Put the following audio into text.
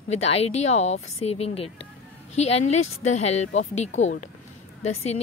With the idea of saving it. He enlists the help of Decode, the